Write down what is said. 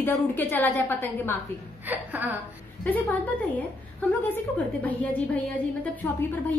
इधर उड़ के चला जाए पतंग के माफी। हाँ, वैसे बात बताइए, हम लोग ऐसे क्यों करते भैया जी भैया जी, मतलब शॉपकीपर भैया।